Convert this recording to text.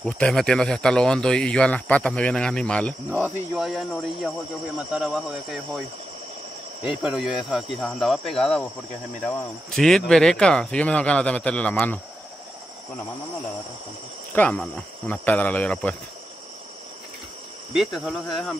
Ustedes metiéndose hasta lo hondo y yo en las patas me vienen animales. No, si yo allá en la orilla fue que fui a matar abajo de aquellos hoyos. Ey, pero yo esa quizás andaba pegada vos porque se miraba. Sí, vereca. Sí, yo me dan ganas de meterle la mano. Con la mano no la agarras tampoco. Cama, no. Una piedra le hubiera puesto. Viste, solo se dejan.